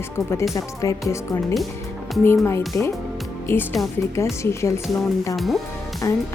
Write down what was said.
చేసుకోకపోతే సబ్స్క్రైబ్ చేసుకోండి. మేమైతే ఈస్ట్ ఆఫ్రికా సీషెల్స్లో ఉంటాము. అండ్.